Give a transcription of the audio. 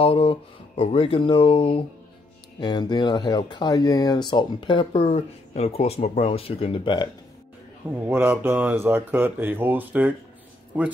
Powder, oregano, and then I have cayenne, salt and pepper, and of course my brown sugar in the back. What I've done is I cut a whole stick, which